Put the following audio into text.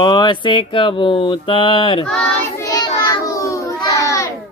क से कबूतर।